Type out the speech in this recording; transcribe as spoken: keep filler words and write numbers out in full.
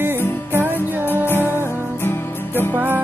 Kanya.